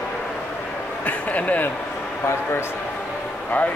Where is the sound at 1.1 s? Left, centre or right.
Left.